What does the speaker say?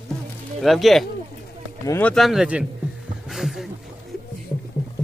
རབ་རྒྱས། མོག་མོག་ཙམ་ཟ་ཅིན།